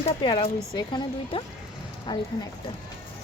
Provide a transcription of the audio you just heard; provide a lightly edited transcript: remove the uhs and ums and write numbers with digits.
পেয়ারা হয়েছে, এখানে দুইটা আর এখানে একটা।